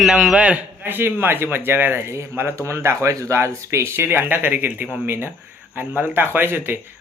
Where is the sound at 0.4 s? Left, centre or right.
Centre.